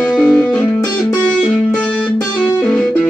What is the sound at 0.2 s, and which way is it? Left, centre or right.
Music, centre.